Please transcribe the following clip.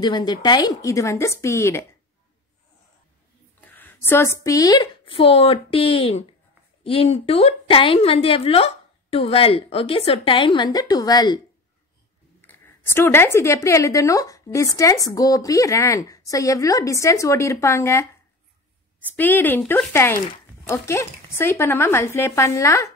இது வந்து டைம், இது வந்து speed. So speed 14 into time வந்து எவ்வளோ? 12. Okay, so time வந்து 12. ஸ்டூடெண்ட்ஸ், இது எப்படி எழுதணும்? Distance Gopi ரேன். ஸோ எவ்வளோ டிஸ்டன்ஸ் ஓடி இருப்பாங்க? Speed into time. Okay, so இப்போ நம்ம மல்டிப்ளை பண்ணலாம்.